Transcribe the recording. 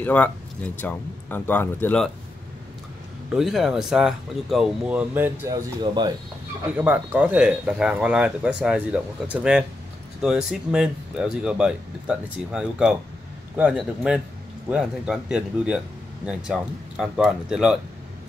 Các bạn nhanh chóng, an toàn và tiện lợi. Đối với khách hàng ở xa có nhu cầu mua main cho LG G7 thì các bạn có thể đặt hàng online tại website di động cao cấp.vn. Chúng tôi sẽ ship main của LG G7 đến tận địa chỉ khách hàng yêu cầu. Quý hàng nhận được main, quý hàng thanh toán tiền thì bưu điện, nhanh chóng, an toàn và tiện lợi.